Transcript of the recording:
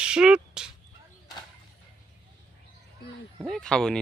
Shoot. এই খাবো নি।